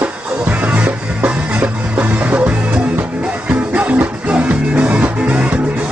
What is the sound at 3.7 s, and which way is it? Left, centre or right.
Music, right.